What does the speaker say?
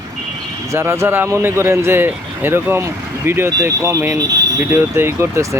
যারা যারা মনে করেন যে এরকম ভিডিওতে কমেন্ট, ভিডিওতে ই করতেছে।